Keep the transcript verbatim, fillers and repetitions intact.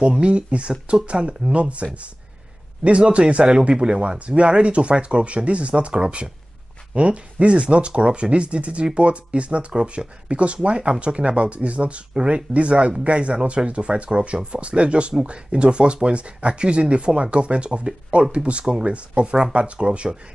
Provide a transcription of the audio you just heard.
For me, it's a total nonsense. This is not to Sierra Leone people and want. We are ready to fight corruption. This is not corruption. Hmm? This is not corruption. This D T T report is not corruption. Because why I'm talking about is not, these are guys are not ready to fight corruption. First, let's just look into the first points, accusing the former government of the All People's Congress of rampant corruption.